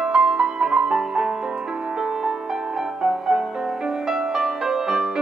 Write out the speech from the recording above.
(no speech)